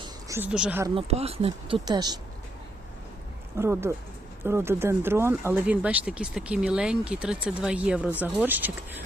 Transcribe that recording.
Щось дуже гарно пахне. Тут теж рододендрон, але він, бачите, якийсь такий міленький, 32 євро за горщик.